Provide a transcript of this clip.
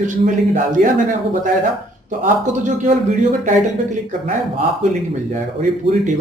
में लिंक डाल दिया, मैंने आपको बताया था। तो आपको तो जो केवल वीडियो के टाइटल पे क्लिक करना है, वहां आपको लिंक मिल जाएगा और ये पूरी टेबल।